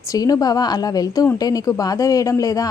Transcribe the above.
శ్రీను బావ అలా వెళ్తూ ఉంటే నీకు బాధ వేయడం లేదా?